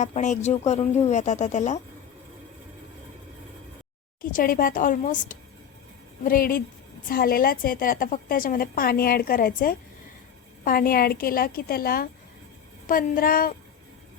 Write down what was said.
आपण एकजीव करून घेऊयात आता त्याला. खिचडी भात ऑलमोस्ट रेडी झालेलाच आहे. तर आता फक्त त्याच्यामध्ये पाणी ॲड करायचं आहे. पाणी ॲड केला की त्याला 15